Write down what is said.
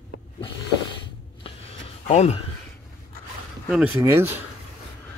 On. The only thing is,